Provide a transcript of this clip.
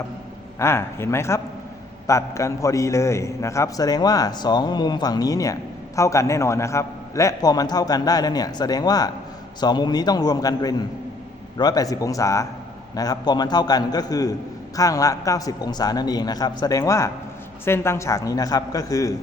เห็นไหมครับ ตัดกันพอดีเลยนะครับ แสดงว่า 2 มุมฝั่งนี้เนี่ยเท่ากันแน่นอนนะครับ และพอมันเท่ากันได้แล้วเนี่ยแสดงว่า 2 มุมนี้ต้องรวมกันเป็น 180 องศานะครับ พอมันเท่ากันก็คือข้างละ 90 องศานั่นเองนะครับ แสดงว่าเส้นตั้งฉากนี้นะครับก็คือ